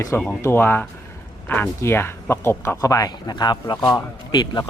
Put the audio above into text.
ส่วนของตัว อ่างเกียร์ประกบกลับเข้าไปนะครับ แล้วก็ปิดแล้วก็